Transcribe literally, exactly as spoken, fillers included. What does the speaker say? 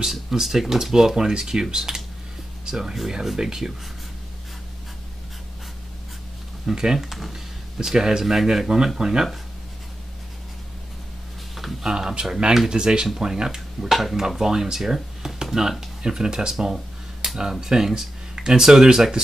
Let's take, let's blow up one of these cubes. So here we have a big cube. Okay, this guy has a magnetic moment pointing up. Uh, I'm sorry, magnetization pointing up. We're talking about volumes here, not infinitesimal um, things. And so there's like this